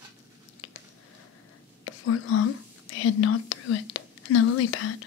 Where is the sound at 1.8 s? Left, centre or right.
Left.